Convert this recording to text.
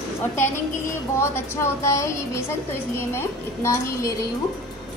और टैनिंग के लिए बहुत अच्छा होता है ये बेसन, तो इसलिए मैं इतना ही ले रही हूँ।